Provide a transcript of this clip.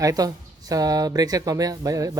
Ito, sa brake set mamaya.